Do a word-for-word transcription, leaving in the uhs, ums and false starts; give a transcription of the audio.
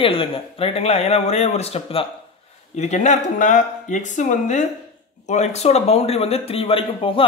எழுதுங்க, ரைட்டுங்களா? ஏன்னா ஒரே ஒரு ஸ்டெப் தான். இதுக்கு என்ன அர்த்தம்னா எக்ஸ் வந்து எக்ஸோட பவுண்டரி வந்து த்ரீ வரைக்கும் போகும்.